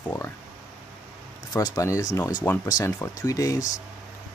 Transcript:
For. The first plan is now is 1% for 3 days.